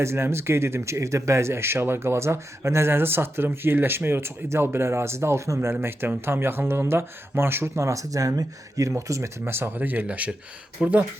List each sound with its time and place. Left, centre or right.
0.0 s speech: right
9.4 s speech: right